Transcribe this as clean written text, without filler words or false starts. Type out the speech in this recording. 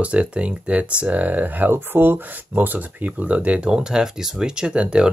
They think that's helpful. Most of the people, they don't have this widget and they are